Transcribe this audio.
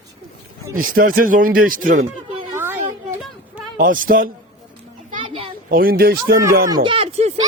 İsterseniz oyun değiştirelim. Hayır. Aslan. Oyun değiştirelim, devam mı? Gerçi.